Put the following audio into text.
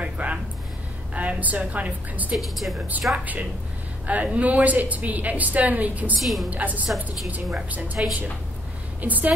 Program, so a kind of constitutive abstraction, nor is it to be externally consumed as a substituting representation. Instead,